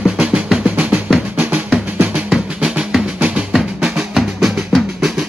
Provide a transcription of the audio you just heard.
(no speech)